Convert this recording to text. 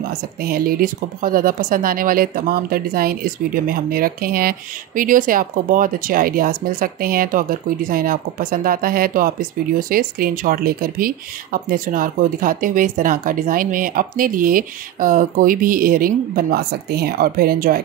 सकते हैं। लेडीज़ को बहुत ज़्यादा पसंद आने वाले तमाम तर डिज़ाइन इस वीडियो में हमने रखे हैं। वीडियो से आपको बहुत अच्छे आइडियाज़ मिल सकते हैं। तो अगर कोई डिज़ाइन आपको पसंद आता है तो आप इस वीडियो से स्क्रीनशॉट लेकर भी अपने सुनार को दिखाते हुए इस तरह का डिज़ाइन में अपने लिए कोई भी इयरिंग बनवा सकते हैं और फिर एंजॉय।